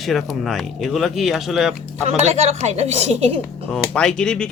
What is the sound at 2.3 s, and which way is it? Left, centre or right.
A woman's voice, right.